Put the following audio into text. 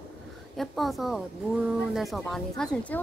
예뻐서 문에서 많이 사진 찍었.